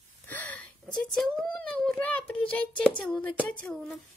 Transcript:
Тетя Луна, ура! Приезжает тетя Луна, тетя Луна.